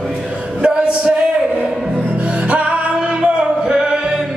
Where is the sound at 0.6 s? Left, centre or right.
Right.